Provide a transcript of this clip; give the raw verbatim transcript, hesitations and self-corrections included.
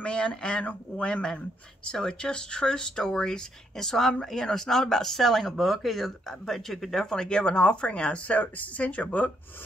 Men and women. So it's just true stories. And so I'm, you know, it's not about selling a book either, but you could definitely give an offering. I send you a book.